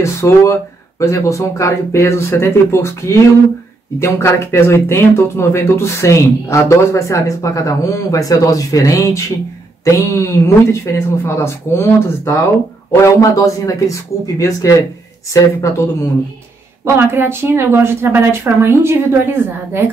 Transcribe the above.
Pessoa, por exemplo, eu sou um cara de peso 70 e poucos quilos e tem um cara que pesa 80, outro 90, outro 100. A dose vai ser a mesma para cada um, vai ser a dose diferente, tem muita diferença no final das contas e tal, ou é uma dosezinha daquele scoop mesmo que serve para todo mundo? Bom, a creatina eu gosto de trabalhar de forma individualizada. É